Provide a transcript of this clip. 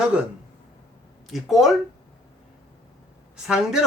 적은 이꼴 상대로.